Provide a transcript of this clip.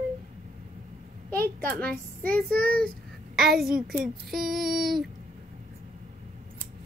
Okay, got my scissors, as you can see.